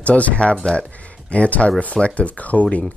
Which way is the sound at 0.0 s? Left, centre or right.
Left.